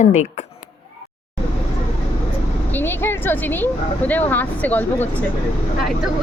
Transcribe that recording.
দিক। কি নিয়ে খেলছো চিনি? ওদের হাসছে, গল্প করছে। তাই তো।